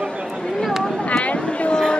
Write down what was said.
And.